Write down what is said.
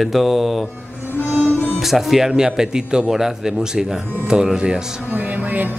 Intento saciar mi apetito voraz de música todos los días. Muy bien, muy bien.